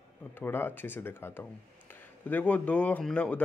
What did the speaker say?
थोड़ा अच्छे से दिखाता हूँ। तो देखो दो हमने उधर।